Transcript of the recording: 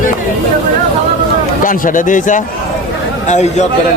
কানসাটা দিয়েছা। এই।